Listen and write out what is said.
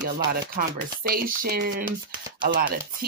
A lot of conversations, a lot of